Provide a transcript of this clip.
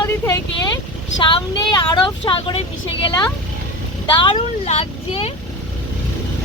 নদী থেকে সামনে আরব সাগরে মিশে গেলাম, দারুণ লাগছে।